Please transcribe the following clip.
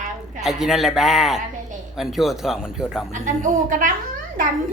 ไอ้กินนั่นแหละแบ้ มันโชว์ท้อง มันโชว์ท้อง อันนั้นอูกระดำดำ